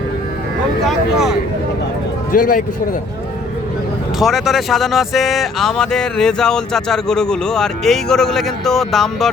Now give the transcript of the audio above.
জুয়েল ভাই একটু সরে যান। থরে থরে সাজানো আছে আমাদের রেজাউল চাচার গরুগুলো। আর এই গরুগুলো কিন্তু দাম দর।